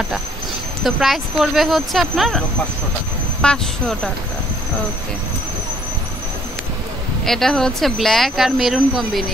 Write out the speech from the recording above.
তো প্রাইস পড়বে হচ্ছে আপনার 500 টাকা। 500 টাকা। ওকে, এটা হচ্ছে ব্ল্যাক আর মেরুন কম্বিনেশন।